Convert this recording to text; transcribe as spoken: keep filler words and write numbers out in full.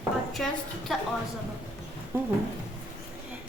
Очистити озеро. Угу.